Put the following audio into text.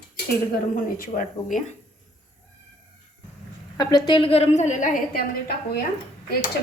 तेल गरम होण्याची वाट बघूया. आपलं तेल गरम झालेलं आहे, त्यामध्ये टाकूया एक चमचा.